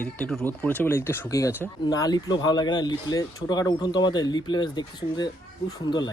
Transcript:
এদিকটা একটু রোদ পড়েছে বলে এদিকটা শুকিয়ে গেছে। না লিপলেও ভালো লাগে না, লিপলে ছোটোখাটো উঠোন তো আমাদের, লিপলে বেশ দেখতে শুনতে খুব সুন্দর লাগে।